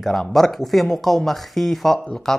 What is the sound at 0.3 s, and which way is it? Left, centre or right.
Speech, centre.